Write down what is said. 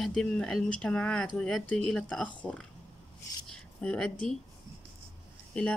يهدم المجتمعات ويؤدي إلى التأخر، ويؤدي إلى.